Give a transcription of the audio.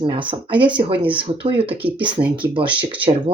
М'ясом. А я сьогодні зготую такий пісненький борщик червоний.